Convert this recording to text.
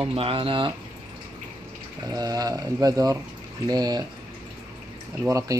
معنا البذر للورقي.